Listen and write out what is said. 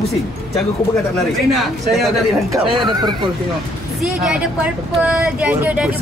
Pusing. Cara kau pegang tak menarik. Saya ada purple, tengok. See, dia ada purple, dia ada.